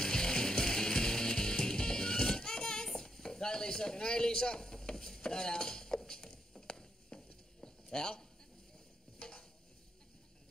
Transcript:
Bye, guys. Night, Lisa. Night, Lisa. Night, Al. Al?